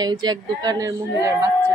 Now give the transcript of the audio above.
ওই যে এক দোকানের মহিলার বাচ্চা।